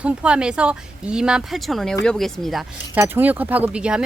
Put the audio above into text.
포함해서 28,000원에 올려보겠습니다. 자, 종이컵하고 비교하면.